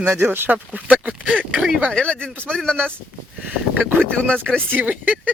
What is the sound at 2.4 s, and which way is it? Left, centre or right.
Speech, centre.